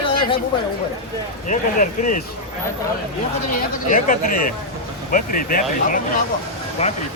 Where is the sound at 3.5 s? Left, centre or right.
Left.